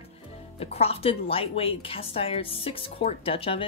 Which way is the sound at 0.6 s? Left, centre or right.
Left.